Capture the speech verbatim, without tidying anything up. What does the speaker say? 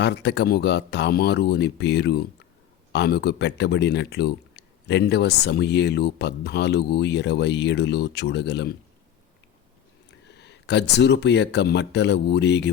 సార్థకముగా తామారు అని పేరు ఆమెకు పెట్టబడినట్లు రెండవ సమూయేలు పద్నాలుగు ఇరవై ఏడులో చూడగలం. ఖర్జూరపు యొక్క మట్టల ఊరేగి.